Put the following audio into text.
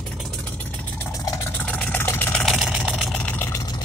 (no speech)